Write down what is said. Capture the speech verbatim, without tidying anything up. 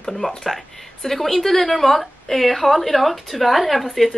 På normalt så här. Så det kommer inte bli normal eh, haul idag, tyvärr, även fast det är typ.